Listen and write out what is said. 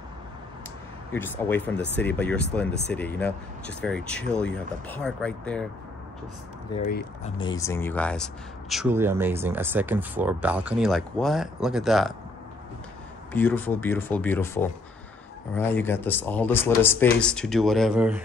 You're just away from the city, but you're still in the city, you know? Just very chill. You have the park right there. Just very amazing, you guys. Truly amazing. A second floor balcony, like what? Look at that. Beautiful, beautiful, beautiful. All right, you got this, all this little space to do whatever.